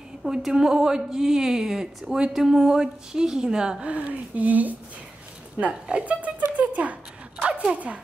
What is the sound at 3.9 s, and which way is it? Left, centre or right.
Speech, right.